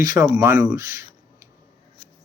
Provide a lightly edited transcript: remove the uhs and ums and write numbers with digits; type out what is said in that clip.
সব মানুষ।